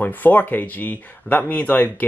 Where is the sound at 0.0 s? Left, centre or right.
Left.